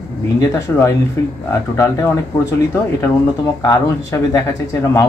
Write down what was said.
ইন্ডিয়াতে আসলে royal Enfield টোটালটাই অনেক প্রচলিত। এটার অন্যতম কারণ হিসাবে দেখা যায় যে এটা।